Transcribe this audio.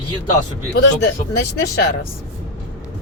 Їда собі. Подожди, щоб начни ще раз.